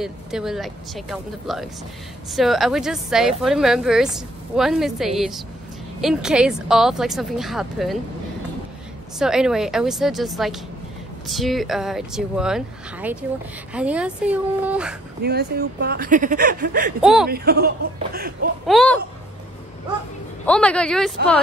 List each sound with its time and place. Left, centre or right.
0.0 s a woman's voice: centre
9.2 s a woman's voice: centre
15.2 s speech: right
17.0 s a woman's voice: centre
17.3 s speech: right
18.7 s a woman's voice: centre
20.4 s a woman's voice: centre